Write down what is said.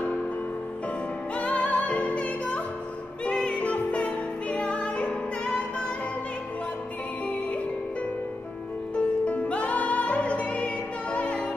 Maldigo mi inocencia y te maldigo a ti. Maldito el